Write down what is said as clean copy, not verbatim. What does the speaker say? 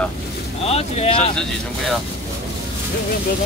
啊，生食几成几啊？不用不用。